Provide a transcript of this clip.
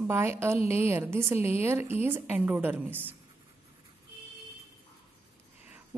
By a layer. This layer is endodermis.